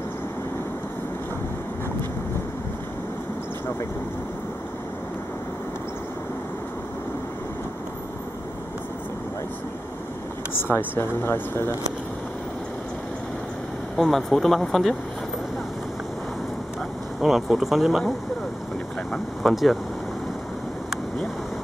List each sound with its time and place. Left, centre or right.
10.5 s speech: left
13.9 s speech: centre
17.2 s speech: centre
19.1 s speech: centre